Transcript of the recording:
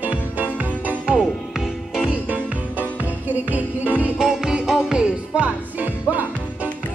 O, Ki, Ki, Ki, Ki, Ki, Oke, oke, спасибо.